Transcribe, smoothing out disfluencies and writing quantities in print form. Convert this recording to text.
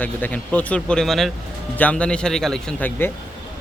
থাকবে। দেখেন প্রচুর পরিমাণের জামদানি শাড়ির কালেকশন থাকবে।